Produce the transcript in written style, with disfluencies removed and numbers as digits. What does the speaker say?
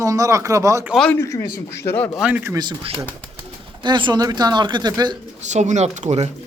Onlar akraba. Aynı kümesin kuşları abi. Aynı kümesin kuşları. En sonunda bir tane arka tepe sabun attık oraya.